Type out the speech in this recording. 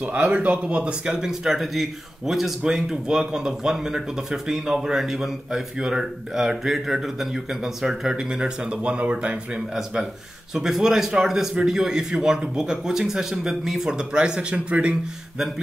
So I will talk about the scalping strategy, which is going to work on the 1 minute to the 15 hour, and even if you are a day trader, then you can consult 30 minutes and the 1 hour time frame as well. So before I start this video, if you want to book a coaching session with me for the price action trading, then please